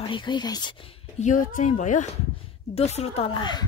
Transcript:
चढेको है गाइस। यो चाहिँ भयो दोस्रो तला।